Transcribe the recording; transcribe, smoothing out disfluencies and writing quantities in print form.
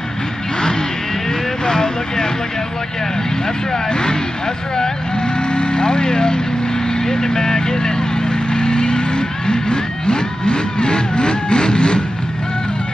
Yeah, boy, look at him, look at him, look at him. That's right. That's right. Oh, yeah. Getting it, man, getting it.